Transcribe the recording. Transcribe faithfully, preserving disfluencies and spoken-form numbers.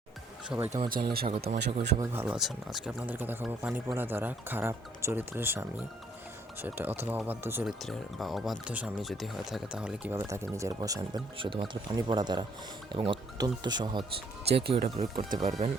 সবাইকে আমার চ্যানেলে স্বাগতম। আশা করি সবাই ভালো আছেন। আজকে আপনাদেরকে দেখাবো পানি পড়া দ্বারা খারাপ চরিত্রের স্বামী সেটা অথবা অবাধ্য চরিত্রের বা অবাধ্য স্বামী যদি হয়ে থাকে তাহলে কিভাবে তাকে নিজের বশে আনবেন শুধুমাত্র পানি পড়া দ্বারা, এবং অত্যন্ত সহজ, যে কেউ এটা প্রয়োগ করতে পারবেন।